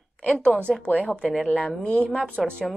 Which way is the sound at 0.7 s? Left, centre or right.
Left.